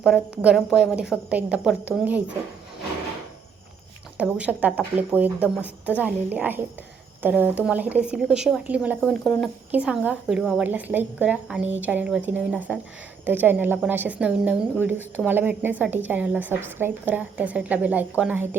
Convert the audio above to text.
परत गरम पोह्यामध्ये फक्त एकदा परतून घ्यायचं. आता बघू शकतात आपले पोहे एकदम मस्त झालेले आहेत. तर तुम्हाला ही रेसिपी कशी वाटली मला कमेंट करून नक्की सांगा. व्हिडिओ आवडल्यास लाईक करा आणि चॅनलवरती नवीन असाल तर चॅनलला पण असेच नवीन नवीन व्हिडिओज तुम्हाला भेटण्यासाठी चॅनलला सबस्क्राईब करा. त्या साईडला बेल आयकॉन आहे ते.